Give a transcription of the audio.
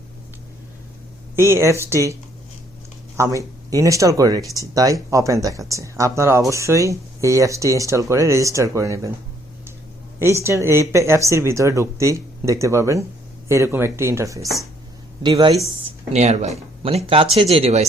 এই অ্যাপসটি আমি ইনস্টল করে রেখেছি, তাই ওপেন দেখাচ্ছে। আপনারা অবশ্যই এই অ্যাপসটি ইনস্টল করে রেজিস্টার করে নেবেন। এই অ্যাপসের ভিতরে ঢুকতেই দেখতে পাবেন এরকম একটি interface, device near by, মানে কাছে যে ডিভাইস।